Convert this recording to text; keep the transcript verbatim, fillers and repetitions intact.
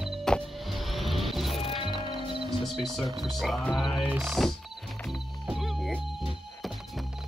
This has to be so precise.